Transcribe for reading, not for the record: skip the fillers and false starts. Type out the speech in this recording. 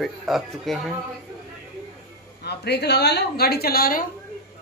आ चुके हैं। हाँ, ब्रेक लगा लो, गाड़ी चला रहे हो।